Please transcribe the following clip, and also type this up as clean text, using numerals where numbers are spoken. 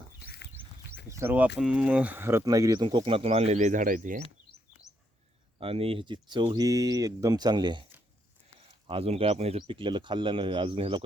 हे सर्व आपण रत्नागिरीतून, कोकणातून आणलेले झाड आहेत हे आणि ह्याची चवही एकदम चांगली आहे. अजून काय आपण ह्याचं पिकलेलं खाल्लं नाही अजून ह्याला.